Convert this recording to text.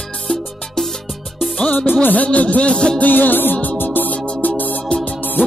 مقوها فيها الخطية.